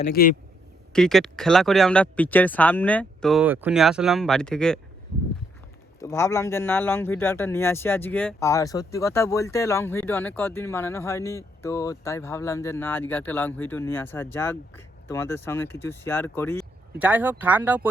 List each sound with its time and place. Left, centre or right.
0.0 s speech: left
0.9 s speech: centre
6.0 s a man's voice: centre
17.0 s speech: centre